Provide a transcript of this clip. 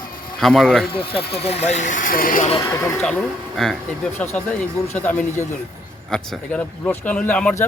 খামার। এই ব্যবসা প্রথম ভাই, আমার প্রথম চালু। এই ব্যবসার সাথে, এই গরুর সাথে আমি নিজেও জড়িত। এখানে লোকসান হলে আমার যাবে।